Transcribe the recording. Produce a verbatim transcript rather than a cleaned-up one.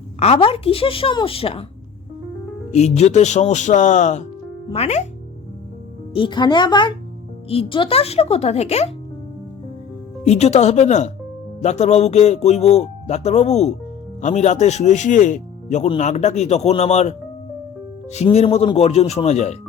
আবার কিসের সমস্যা? ইজ্জতের সমস্যা। মানে? এখানে আবার ইজ্জত আসলো কোথা থেকে? ইজ্জত আসবে না? ডাক্তারবাবুকে কইব, ডাক্তারবাবু আমি রাতে শুয়ে শুয়ে যখন নাক ডাকি তখন আমার সিংহের মতন গর্জন শোনা যায়।